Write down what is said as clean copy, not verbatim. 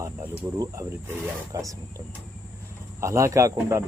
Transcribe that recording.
నలుగురు అభివృద్ధి అయ్యే అవకాశం ఉంటుంది. అలా కాకుండా.